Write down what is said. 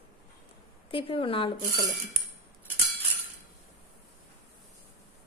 திருப்பி ஒரு 4 பூசல்.